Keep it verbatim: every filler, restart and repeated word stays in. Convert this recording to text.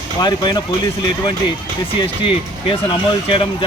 వారిపైన పోలీసులు ఎటువంటి SC ST case నమోదు చేయడం.